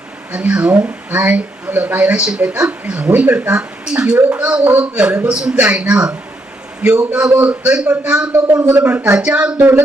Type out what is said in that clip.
आनी हांव बायलांक शिकयता आनी हांवूय करता. योगा हो घरा बसून जायना. योगा हो खंय करता तो कोण उलो मारता, चार धोल.